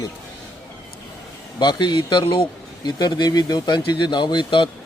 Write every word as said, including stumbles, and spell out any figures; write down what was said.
बाकी इतर लोक, इतर देवी देवतांची जी नावं येतात.